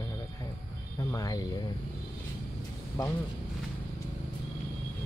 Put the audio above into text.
Nó mai gì vậy nè. Bóng.